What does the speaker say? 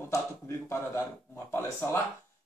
Contato comigo para dar uma palestra lá.